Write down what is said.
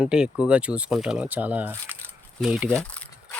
అంటే ఎక్కువగా చూసుకుంటాను చాలా నీట్గా.